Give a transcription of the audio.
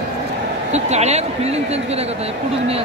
ତୁ କାଳିଆକୁ fielding change କରିବା କଥା, ଏପଟକୁ ନେଇ।